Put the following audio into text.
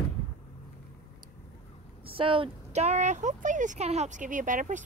So Dara, hopefully this kind of helps give you a better perspective.